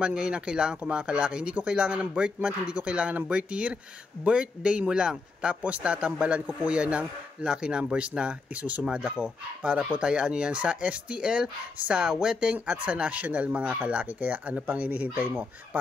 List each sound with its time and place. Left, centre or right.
0.0 s speech: centre
5.6 s speech: right